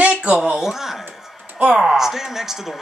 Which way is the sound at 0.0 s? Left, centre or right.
Right.